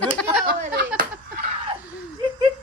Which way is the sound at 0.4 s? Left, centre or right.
Right.